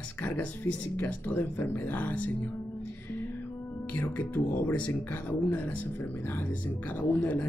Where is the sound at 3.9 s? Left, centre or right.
Left.